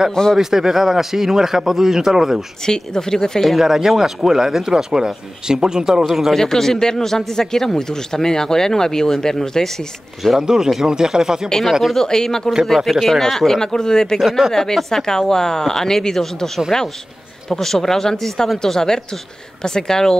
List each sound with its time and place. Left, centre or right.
0.1 s a man's voice: centre
0.4 s speech: centre
2.6 s a man's voice: centre
3.4 s speech: centre
6.0 s speech: centre
6.3 s a man's voice: centre
10.4 s speech: centre
11.4 s a man's voice: centre
12.6 s a man's voice: centre
14.1 s a man's voice: centre